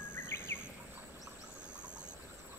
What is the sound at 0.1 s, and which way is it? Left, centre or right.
Bird vocalization, left.